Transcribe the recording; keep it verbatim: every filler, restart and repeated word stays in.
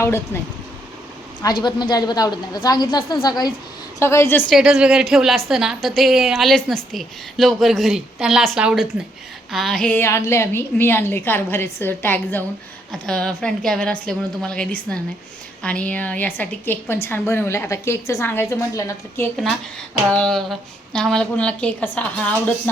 आवडत नाही अजिबात, म्हणजे अजिबात आवडत नाही. तर सांगितलं असतं ना सकाळीच, सकाळी जर स्टेटस वगैरे ठेवलं असतं ना, तर ते आलेच नसते लवकर घरी. त्यांना असलं आवडत नाही. आ, हे आणले आम्ही, मी आणले कारभारेचं टॅग जाऊन. आता फ्रंट कॅमेरा असल्यामुळे तुम्हाला काही दिसणार नाही. आणि अं, यासाठी केक पण छान बनवला आहे. आता केकचं सांगायचं म्हटलं ना, तर केक ना अं, आम्हाला कोणाला केक असा हा आवडत नाही.